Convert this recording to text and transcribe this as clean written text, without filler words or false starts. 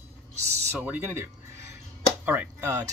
So what are you going to do? All right.